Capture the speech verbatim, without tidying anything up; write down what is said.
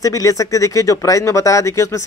से भी ले सकते हैं। देखिए जो प्राइस में बताया देखिए उसमें।